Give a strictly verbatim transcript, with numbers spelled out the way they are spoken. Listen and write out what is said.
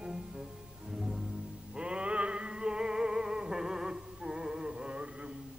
Ella per